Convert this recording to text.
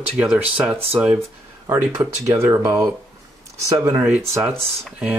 Together sets. I've already put together about 7 or 8 sets, and